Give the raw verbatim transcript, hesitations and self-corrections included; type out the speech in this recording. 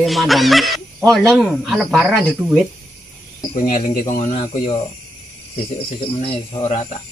Mandan oleng lebaran ada duit. Kowe ngelingke kok ngono, aku yo sesuk-sesuk meneh iso ora tak.